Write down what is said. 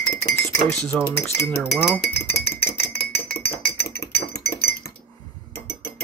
The spice is all mixed in there well.